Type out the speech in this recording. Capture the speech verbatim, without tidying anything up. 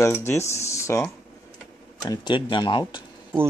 As this, so you can take them out, pull.